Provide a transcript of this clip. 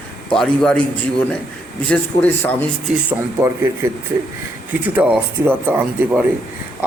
পারিবারিক জীবনে বিশেষ করে স্বামী স্ত্রীর সম্পর্কের ক্ষেত্রে কিছুটা অস্থিরতা আনতে পারে।